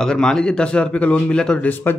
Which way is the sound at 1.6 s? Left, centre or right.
Left.